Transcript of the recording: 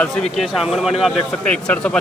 अलसी बिकी है शामगढ़ मंडी में, आप देख सकते हैं 6150।